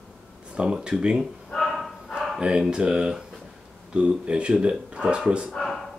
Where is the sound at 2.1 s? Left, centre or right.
Centre.